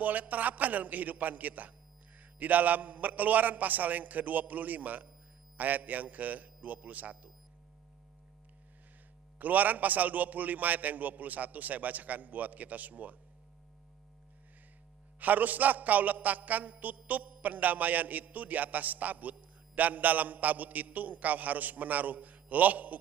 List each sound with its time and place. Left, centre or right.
0.0 s a man's voice: right
9.4 s a man's voice: right
15.1 s a man's voice: right